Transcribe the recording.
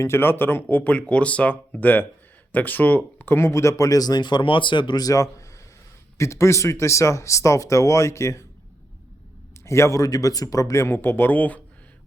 Вентилятором Opel Corsa D. Так що, кому буде полезна інформація, друзі, підписуйтеся, ставте лайки. Я вроде бы цю проблему поборов.